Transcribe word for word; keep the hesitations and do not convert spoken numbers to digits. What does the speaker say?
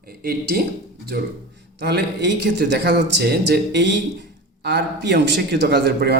Eighty joule. তাহলে এই ক্ষেত্রে দেখা যাচ্ছে যে এই আর পি অংশে কৃত কাজের পরিমাণ।